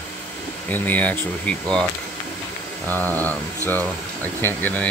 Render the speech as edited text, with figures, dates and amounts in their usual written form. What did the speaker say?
in the actual heat block. So I can't get any